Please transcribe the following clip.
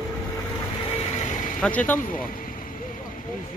Qansha aytamız buǵan?